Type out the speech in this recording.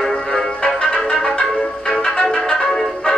(no speech)